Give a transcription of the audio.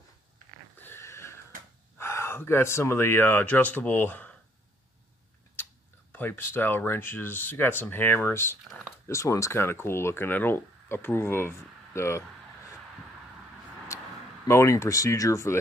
We got some of the adjustable pipe style wrenches. We got some hammers. This one's kind of cool looking. I don't approve of the mounting procedure for the